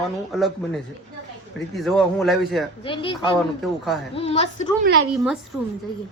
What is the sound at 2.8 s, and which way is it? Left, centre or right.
A woman's voice, centre.